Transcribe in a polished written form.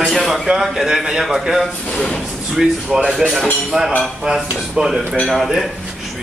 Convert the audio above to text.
Maillet Avocat, Cadet Maillet Avocat, situé sur la belle à Rosemère en face du spa Le Finlandais. Je suis